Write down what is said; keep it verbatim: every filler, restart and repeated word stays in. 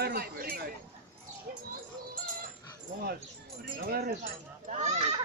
Руку, Игнатий. Можешь, можешь. Давай руку.